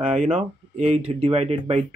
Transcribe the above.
8 divided by